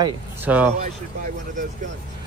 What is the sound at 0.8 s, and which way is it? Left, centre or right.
Speech, right.